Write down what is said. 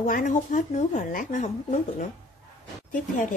Quá nó hút hết nước rồi, lát nó không hút nước được nữa. Tiếp theo thì.